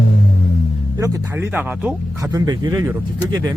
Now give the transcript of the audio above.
이렇게 달리다가도 가변배기를 이렇게 끄게 되면.